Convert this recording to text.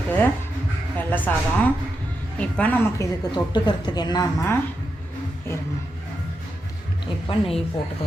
வெள்ளை சாதம். இப்போ நமக்கு இதுக்கு தொட்டுக்கிறதுக்கு என்னன்னா, இருங்க, இப்போ நெய் போட்டுக்கலாம்.